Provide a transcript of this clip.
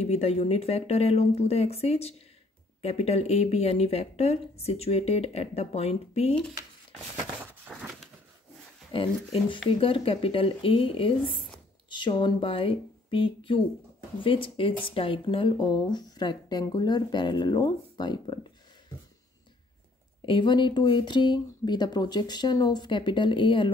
Be the unit vector along to the axis. Capital A be any vector situated at the point P, and in figure capital A is shown by PQ, which is diagonal of rectangular parallelopiped. A1, A2, A3 be the projection of capital A.